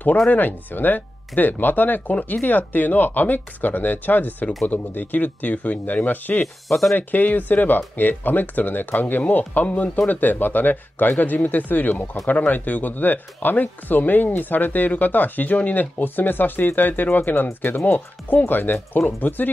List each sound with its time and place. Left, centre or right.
0.3 s speech: left
6.4 s speech: centre
7.0 s speech: left
17.7 s speech: left
18.4 s speech: left